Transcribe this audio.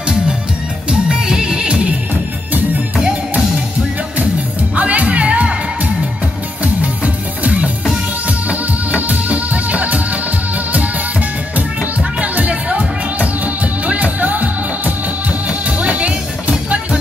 예, 물론. 아, 왜 그래요? 깜짝 놀랬어? 놀랬어? 오늘 내일 힘이 터지고.